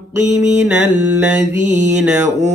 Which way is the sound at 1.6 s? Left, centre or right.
Right.